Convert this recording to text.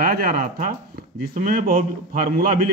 जा रहा था, जिसमें बहुत फार्मूला भी।